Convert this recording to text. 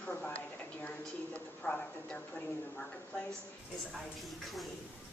Provide a guarantee that the product that they're putting in the marketplace is IP clean.